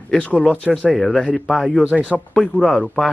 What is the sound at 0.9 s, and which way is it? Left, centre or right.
Speech, centre.